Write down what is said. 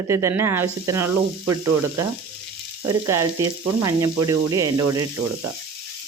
തന്നെ ആവശ്യത്തിനുള്ള ഉപ്പിട്ട് കൊടുക്കാം. ഒരു 1/4 ടീസ്പൂൺ മഞ്ഞൾപ്പൊടി കൂടി അതിന്റെ കൂടെ ഇട്ട് കൊടുക്കാം.